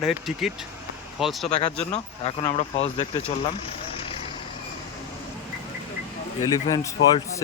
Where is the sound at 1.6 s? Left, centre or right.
Left.